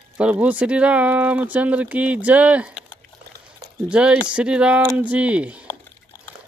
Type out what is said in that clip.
प्रभु श्री रामचंद्र की जय, जय श्री राम जी।